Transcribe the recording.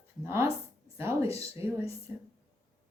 В нас залишилося.